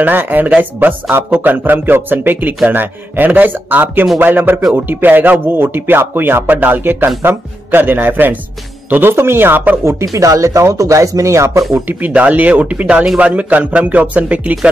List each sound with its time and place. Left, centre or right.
0.0 s a man's voice: right
10.1 s speech: right
11.9 s a man's voice: right